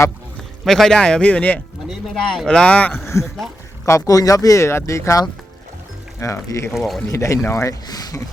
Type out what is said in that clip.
ไม่ค่อยได้เหรอพี่วันนี้ วันนี้ไม่ได้ ละ เสร็จแล้ว ขอบคุณครับพี่สวัสดีครับพี่เขาบอกวันนี้ได้น้อย